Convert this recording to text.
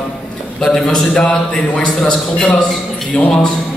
La diversidad de nuestras culturas, idiomas.